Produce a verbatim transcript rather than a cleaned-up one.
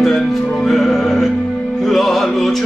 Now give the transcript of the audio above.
Dentro me la luce.